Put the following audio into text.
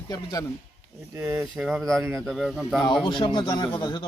কি আপনি জানেন? এটা সেভাবে জানি না, তবে এখন না, অবশ্যই আপনার জানার কথা, যেহেতু।